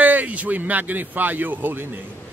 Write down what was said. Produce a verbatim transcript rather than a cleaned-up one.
Praise, we magnify your holy name.